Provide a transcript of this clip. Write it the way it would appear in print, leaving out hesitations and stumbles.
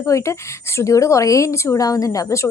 പോയിട്ട് ശ്രുതിയോട് കുറേ ചൂടാവുന്നുണ്ട്. അപ്പോൾ.